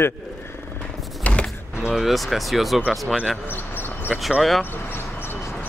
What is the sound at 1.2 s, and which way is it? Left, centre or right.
Power windows, centre.